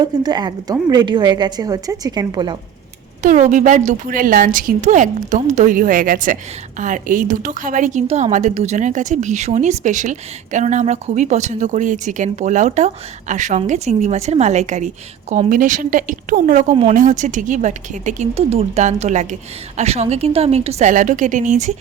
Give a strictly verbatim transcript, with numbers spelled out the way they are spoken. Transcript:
কিন্তু একদম রেডি হয়ে গেছে হচ্ছে চিকেন পোলাও। তো রবিবার দুপুরের লাঞ্চ কিন্তু একদম তৈরি হয়ে গেছে। আর এই দুটো খাবারই কিন্তু আমাদের দুজনের কাছে ভীষণই স্পেশাল, কেননা আমরা খুবই পছন্দ করি এই চিকেন পোলাওটাও আর সঙ্গে চিংড়ি মাছের মালাইকারি। কম্বিনেশনটা একটু অন্যরকম মনে হচ্ছে ঠিকই, বাট খেতে কিন্তু দুর্দান্ত লাগে। আর সঙ্গে কিন্তু আমি একটু স্যালাডও কেটে নিয়েছি।